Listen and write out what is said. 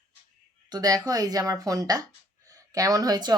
তো দেখো এই যে আমার ফোনটা কেমন হয়েছে।